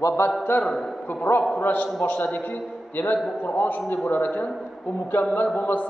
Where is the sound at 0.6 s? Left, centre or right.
Centre.